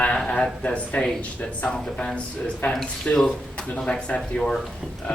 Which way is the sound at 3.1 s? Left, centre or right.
Left.